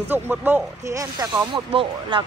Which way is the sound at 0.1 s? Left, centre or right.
Centre.